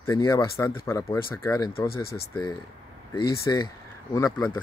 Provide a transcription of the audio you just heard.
Tenía bastantes para poder sacar, entonces hice una plantación.